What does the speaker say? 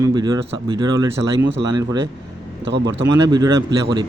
আমি ভিডিওটা অলরেডি চালাইমু, চালানোর পরে দেখো বর্তমানে ভিডিওটা প্লে করি।